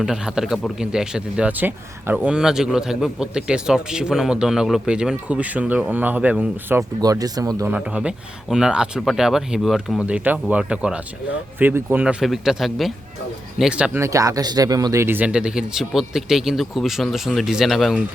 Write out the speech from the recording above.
ওটার হাতার কাপড় কিন্তু একসাথে দেওয়া আছে। আর ওড়না যেগুলো থাকবে প্রত্যেকটা সফট শিফনের মধ্যে ওড়নাগুলো পেয়ে যাবেন। খুবই সুন্দর ওড়না হবে এবং সফট গর্জেসের মধ্যে ওড়নাটা হবে। ওড়নার আঁচল পাটে আবার হেভি ওয়ার্কের মধ্যে এটা ওয়ার্কটা করা আছে। ফেব্রিক, ওড়নার ফেব্রিকটা থাকবে। নেক্সট আপনাকে আকাশি টাইপের মধ্যে এই ডিজাইনটা দেখিয়ে দিচ্ছি। প্রত্যেকটাই কিন্তু খুবই সুন্দর সুন্দর ডিজাইন হবে এবং